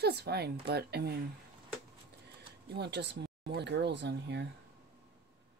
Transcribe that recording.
Is fine, but I mean, you want just more girls on here.